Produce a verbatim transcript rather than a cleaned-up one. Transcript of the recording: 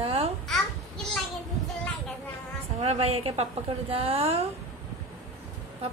দাও। সামরা ভাইয়াকে পাপ্পা করে দাও।